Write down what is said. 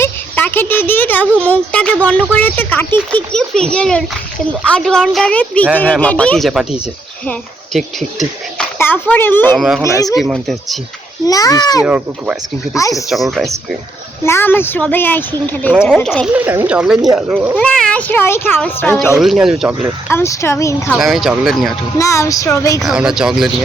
প্যাকেটে দিয়ে তারপর মুখটাকে বন্ধ করে একটা কাঠি স্টিক দিয়ে ফ্রিজে 8 ঘন্টারে ফ্রিজে হ্যাঁ, মা রেখে দিয়ে। পাঠিয়েছে, পাঠিয়েছে। হ্যাঁ। ঠিক ঠিক ঠিক। তারপর এমনি আমরা এখন আইসক্রিম আনতে যাচ্ছি। না। বৃষ্টি আর অর্ক খুব আইসক্রিম খেতে ইচ্ছে করছে, chocolate ice cream. না, আমার strawberry ice cream খেতে ইচ্ছা করছে। চকলেট, আমি চকলেট নিয়ে আসবো। না, স্ট্রবেরি খাবো। স্ট্রবেরি। আমি চকলেট নিয়ে আসবো, চকলেট। আমি স্ট্রবেরি খাবো। আমি চকলেট নিয়ে আসবো। না, আমি স্ট্রবেরি খাবো। আমরা চকলেট নিয়ে।